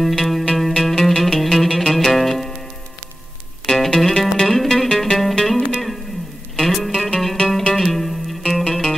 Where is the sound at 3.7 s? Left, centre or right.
Centre.